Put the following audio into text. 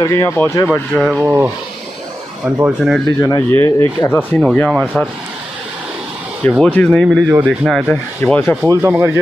करके यहाँ पहुँचे, बट जो है वो अनफॉर्चुनेटली जो है ना ये एक ऐसा सीन हो गया हमारे साथ कि वो चीज़ नहीं मिली जो देखने आए थे। ये बहुत अच्छा फूल था, मगर ये।